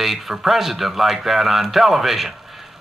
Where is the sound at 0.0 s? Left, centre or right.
Centre.